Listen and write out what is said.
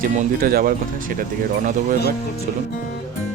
যে মন্দিরটা যাওয়ার কথা সেটার দিকে রওনা দেবো এবার, চলুন।